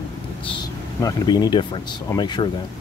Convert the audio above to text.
It's not going to be any difference. I'll make sure of that.